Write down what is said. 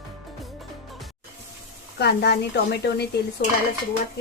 कांदा आणि टोमॅटोने तेल सोडायला सुरुवात.